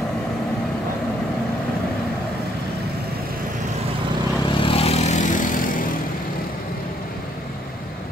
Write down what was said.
(no speech)